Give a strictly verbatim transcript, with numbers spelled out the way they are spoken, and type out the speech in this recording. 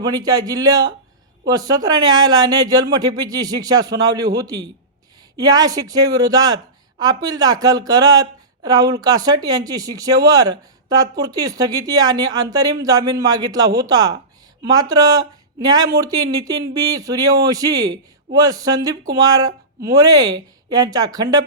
परभणीच्या जिल्हा व सत्र न्यायालयाने जन्मठेपेची शिक्षा सुनावली होती. या शिक्षेविरोधात अपील दाखल करत राहुल कासट यांची शिक्षेवर तात्पुरती स्थगिती आणि अंतरिम जामीन मागितला होता. मात्र न्यायमूर्ती नितीन बी सूर्यवंशी व संदीप कुमार मोरे यांच्या खंडपीठाने.